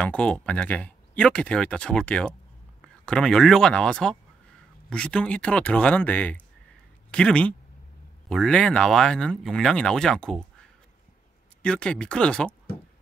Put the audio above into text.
않고 만약에 이렇게 되어 있다 쳐볼게요. 그러면 연료가 나와서 무시동 히터로 들어가는데 기름이 원래 나와 있는 용량이 나오지 않고 이렇게 미끄러져서.